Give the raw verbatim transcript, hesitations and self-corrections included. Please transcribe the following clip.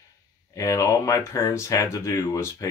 And all my parents had to do was pay.